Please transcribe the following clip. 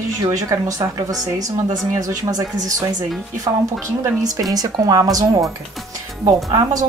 De hoje eu quero mostrar para vocês uma das minhas últimas aquisições aí e falar um pouquinho da minha experiência com a Amazon Locker. Bom, a Amazon